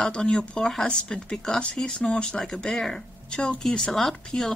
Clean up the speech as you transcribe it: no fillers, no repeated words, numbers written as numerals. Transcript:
Out on your poor husband because he snores like a bear. Joe gives a loud peal.